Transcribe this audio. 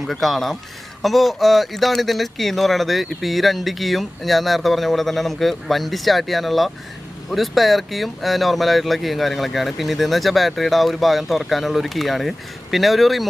നമുക്ക് കാണാം. അപ്പോൾ ഇതാണ് ഇതിന്റെ കീ എന്ന് പറയുന്നത്. ഇപ്പോൾ ഈ രണ്ട് കീയും ഞാൻ നേരത്തെ പറഞ്ഞ പോലെ തന്നെ നമുക്ക് വണ്ടി സ്റ്റാർട്ട് ചെയ്യാനുള്ള ഒരു സ്പെയർ കീയും നോർമലായിട്ടുള്ള കീയും കാര്യങ്ങളൊക്കെയാണ്. പിന്നെ ഇതെന്ന് വെച്ചാൽ ബാറ്ററിയുടെ ആ ഒരു ഭാഗം തുറക്കാനുള്ള ഒരു കീയാണ്. പിന്നെ ഒരു റിമോട്ട്.